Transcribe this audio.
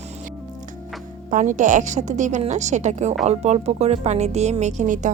পানিটা একসাথে দিবেন না, সেটাকেও অল্প অল্প করে পানি দিয়ে মেখে নিতে।